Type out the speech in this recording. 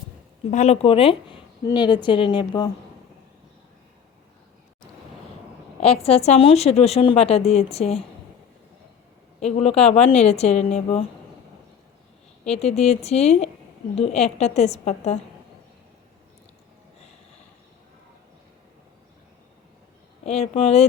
ভালো করে নেড়ে চেড়ে নেব। 1 চা চামচ রসুন বাটা দিয়েছি, এগুলোকে আবার নেড়ে চেড়ে নেব। এতে দিয়েছি একটা তেজপাতা। এরপরে